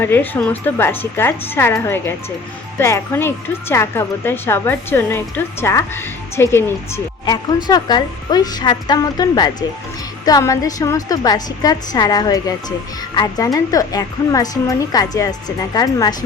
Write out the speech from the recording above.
ঘরের সমস্ত বাসি কাজ সারা হয়ে গেছে। তো এখন একটু চা খাবো, তাই সবার জন্য একটু চা ছেঁকে নিচ্ছি। এখন সকাল ওই 7টা মতন বাজে। তো আমাদের সমস্ত বাসি কাজ সারা হয়ে গেছে। আর জানেন তো, এখন মাসিমণি কাজে আসছে না, কারণ মাসি।